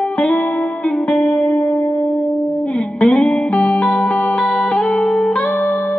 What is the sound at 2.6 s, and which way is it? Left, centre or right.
Music, left.